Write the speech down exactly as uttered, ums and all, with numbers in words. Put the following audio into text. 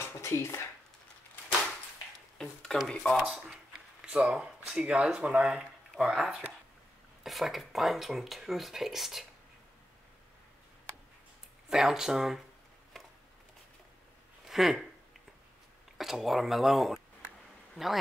My teeth. It's gonna be awesome. So, see you guys when I, or after. If I could find some toothpaste. Found some. Hmm. That's a watermelon. Now I